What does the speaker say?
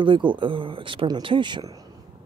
Illegal experimentation.